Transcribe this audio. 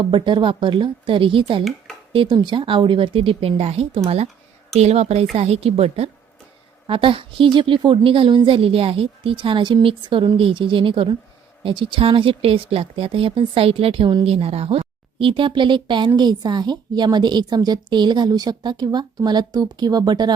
Butter वापरलं तरीही चालेल, ते तुमच्या आवडीवरती डिपेंड आहे, तुम्हाला तेल वापरायचं आहे की बटर. आता ही जी आपली फोडणी घालून झालेली आहे ती छान अशी मिक्स करून घ्यायची, जेणेकरून याची छान अशी टेस्ट लागते. आता हे आपण साईडला ठेवून घेणार आहोत. इथे आपल्याला एक पॅन घ्यायचा आहे, यामध्ये एक चमचा तेल घालू शकता किंवा तुम्हाला तूप किंवा बटर.